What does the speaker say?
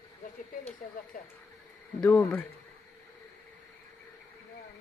Зачепилися за це. Добре.